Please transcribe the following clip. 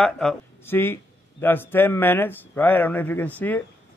See, that's 10 minutes, right? I don't know if you can see it.